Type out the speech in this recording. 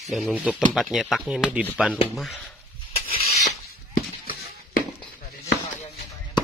Dan untuk tempat nyetaknya ini di depan rumah.